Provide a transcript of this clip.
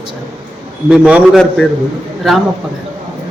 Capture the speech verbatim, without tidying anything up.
మీ మామగారి పేరు మేడం? రామప్ప గారు.